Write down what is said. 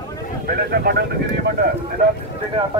මෙලෙස කටයුතු කිරීමට 2022.